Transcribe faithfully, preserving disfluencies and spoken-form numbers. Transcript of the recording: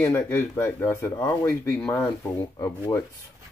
And that goes back to, I said, always be mindful of what's